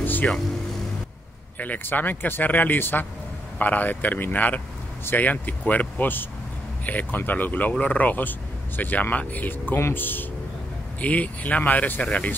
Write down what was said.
El examen que se realiza para determinar si hay anticuerpos contra los glóbulos rojos se llama el Coombs, y en la madre se realiza.